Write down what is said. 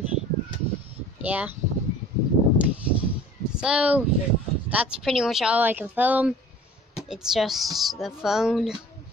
Yeah. So that's pretty much all I can film. It's just the phone.